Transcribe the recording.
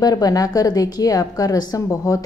बार बनाकर देखिए, आपका रसम बहुत।